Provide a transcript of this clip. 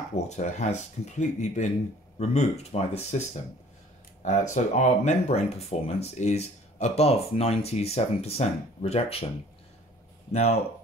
Water has completely been removed by the system. So our membrane performance is above 97% rejection. Now,